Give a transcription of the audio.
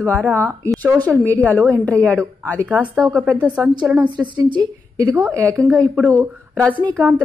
ద్వారా సోషల్ మీడియాలో ఎంటర్ అయ్యాడు. అది కాస్త ఒక పెద్ద సంచలనం సృష్టించి ఇదిగో ఏకంగా ఇప్పుడు రజనీకాంత్.